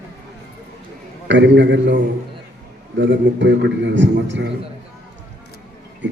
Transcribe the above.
కరీంనగర్లో దాదాపు 31.5 సంవత్సరాలు.